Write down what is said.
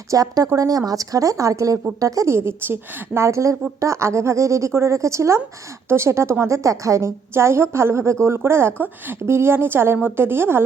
চ্যাপটা করে নিয়ে মাঝখানে নারকেলের পুরটাকে দিয়ে দিচ্ছি। নারকেলের পুরটা আগে ভাগেই রেডি করে রেখেছিলাম, তো সেটা তোমাদের দেখায়নি। যাই হোক, ভালোভাবে গোল করে দেখো বিরিয়ানি চালের মধ্যে দিয়ে ভালো।